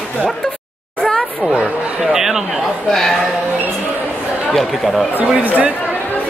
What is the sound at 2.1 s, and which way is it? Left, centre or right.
Speech, centre.